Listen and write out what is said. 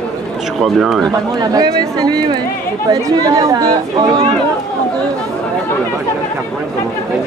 Je crois bien, ouais. Ouais, c'est lui, ouais. Mathieu, il est en deux. En deux.